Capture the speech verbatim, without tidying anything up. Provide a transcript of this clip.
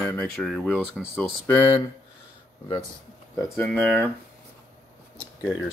Make sure your wheels can still spin. That's, that's in there. Get your